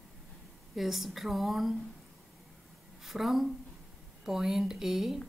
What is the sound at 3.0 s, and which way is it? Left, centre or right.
A woman's voice, centre.